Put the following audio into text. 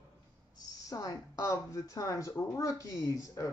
Sign of the Times rookies.